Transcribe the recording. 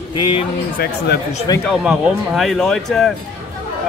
Den 76. Ich schwenk auch mal rum. Hi Leute.